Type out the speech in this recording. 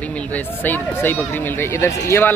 मिल रहे, सही सही बकरी मिल रही है। इधर से ये वाला।